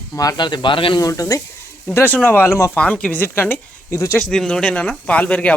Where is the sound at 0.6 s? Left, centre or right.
Left.